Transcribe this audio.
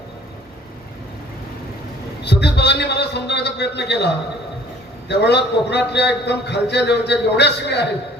सतीश प्रधाननी मला समजवण्याचा प्रयत्न केला. त्यावेळेला कोकणातल्या एकदम खालच्या लेवलच्या जेवढ्या शिव्या आहेत.